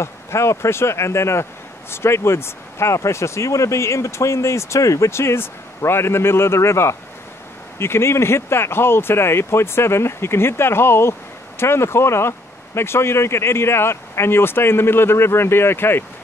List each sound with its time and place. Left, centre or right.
0.0 s speech: left